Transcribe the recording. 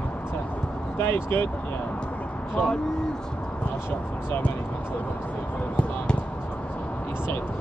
Dave's good. Yeah. I shot from so many. He's so.